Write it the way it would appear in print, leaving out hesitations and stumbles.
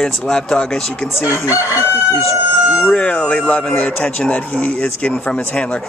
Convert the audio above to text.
It's a lapdog. As you can see, he's really loving the attention that he is getting from his handler.